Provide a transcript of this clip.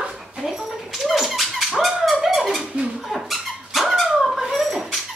Er der ikke nogen, der kan pive? Ah, den der, den kan pive. Prøv at høre. Ah, prøv at høre den der.